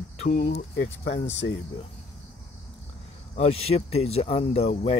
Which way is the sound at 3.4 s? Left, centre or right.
Left.